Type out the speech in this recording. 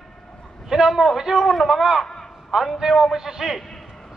避難も不十分のまま安全を無視し。